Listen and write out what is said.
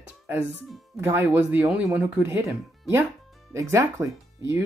As Guy was the only one who could hit him. Yeah, exactly. You